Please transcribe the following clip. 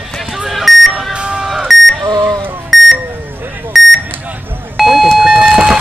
Point is.